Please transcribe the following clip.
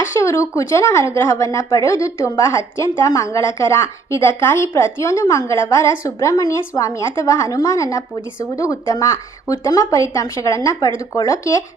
ರಾಶಿಯವರು ಕುಜನ ಅನುಗ್ರಹವನ್ನು ಪಡೆಯುವುದು ತುಂಬ ಅತ್ಯಂತ ಮಂಗಳಕರ. ಇದಕ್ಕಾಗಿ ಪ್ರತಿಯೊಂದು ಮಂಗಳವಾರ ಸುಬ್ರಹ್ಮಣ್ಯ ಸ್ವಾಮಿ ಅಥವಾ ಹನುಮಾನನ್ನ ಪೂಜಿಸುವುದು ಉತ್ತಮ. ಉತ್ತಮ ಫಲಿತಾಂಶಗಳನ್ನು ಪಡೆದುಕೊಳ್ಳೋಕೆ.